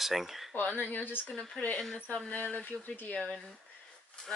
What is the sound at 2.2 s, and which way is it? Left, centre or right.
Speech, left.